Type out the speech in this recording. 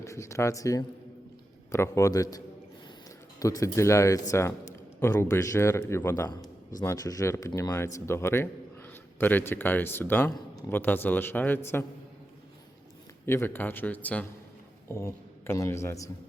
Фільтрації проходить. Тут відділяється грубий жир і вода. Значить, жир піднімається догори, перетікає сюди, вода залишається і викачується у каналізацію.